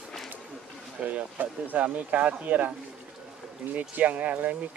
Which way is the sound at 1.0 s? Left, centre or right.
Right.